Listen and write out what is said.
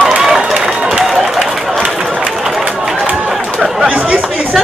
Excuse me, sir.